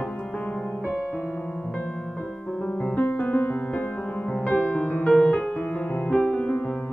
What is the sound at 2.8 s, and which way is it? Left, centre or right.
Music, left.